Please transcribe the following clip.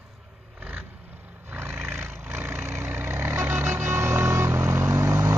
(no speech)